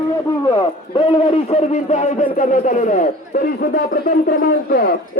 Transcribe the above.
भव्य बैलगाडी शर्यतीचं आयोजन करण्यात आलेलं आहे. तरी सुद्धा प्रथम क्रमांक.